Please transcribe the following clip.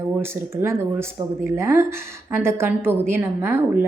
Holes இருக்குல்ல, அந்த holes பகுதியில் அந்த கண் பகுதியை நம்ம உள்ளே.